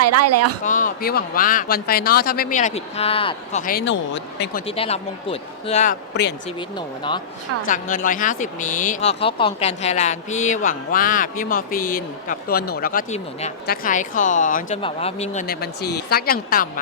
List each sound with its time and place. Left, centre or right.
0.0 s speech: right
0.6 s speech: left
4.6 s speech: centre
6.6 s speech: centre
7.7 s speech: left